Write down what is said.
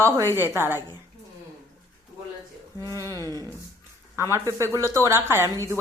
হয়ে যায় তার আগে। বলেছে। আমার পেঁপেগুলো তো ওরা খায়, আমি দিদু।